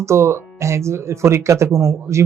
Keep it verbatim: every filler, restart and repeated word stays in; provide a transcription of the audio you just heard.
তো পরীক্ষাতে কোনো।